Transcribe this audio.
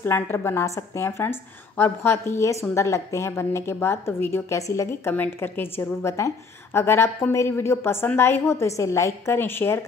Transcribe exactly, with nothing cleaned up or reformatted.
Planter बना सकते हैं फ्रेंड्स, और बहुत ही ये सुंदर लगते हैं बनने के बाद। तो वीडियो कैसी लगी कमेंट करके ज़रूर बताएं। अगर आपको मेरी वीडियो पसंद आई हो तो इसे लाइक करें, शेयर करें।